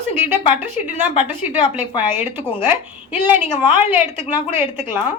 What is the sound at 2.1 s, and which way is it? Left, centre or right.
Speech, centre.